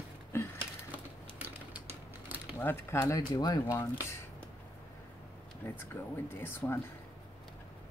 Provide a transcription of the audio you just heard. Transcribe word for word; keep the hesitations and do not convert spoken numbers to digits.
What color do I want? Let's go with this one.